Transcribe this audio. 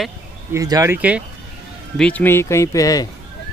इस झाड़ी के बीच में ही कहीं पे है।